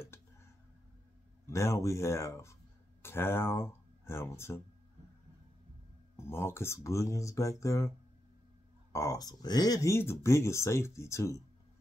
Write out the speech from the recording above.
Now we have Kyle Hamilton, Marcus Williams back there. Awesome. And he's the biggest safety, too.